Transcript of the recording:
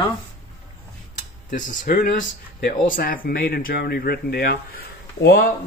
This is Hoeness. They also have made in Germany written there. Or